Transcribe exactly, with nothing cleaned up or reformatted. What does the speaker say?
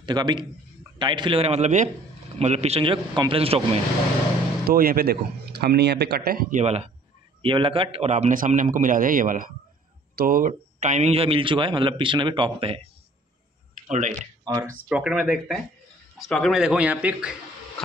देखो अभी tight feel हो रहा है, मतलब ये मतलब पिस्टन जो है कंप्रेशन स्ट्रोक में है। तो यहाँ पे देखो हमने यहाँ पे कट है ये वाला, ये वाला कट, और आमने सामने हमको मिला दिया ये वाला। तो टाइमिंग जो है मिल चुका है, मतलब पिस्टन अभी टॉप पे है। ऑलराइट, और स्प्रॉकेट में देखते हैं। स्प्रॉकेट में देखो यहाँ पे एक।